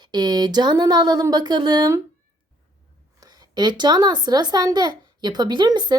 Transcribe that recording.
Canan'ı alalım bakalım. Evet Canan, sıra sende. Yapabilir misin?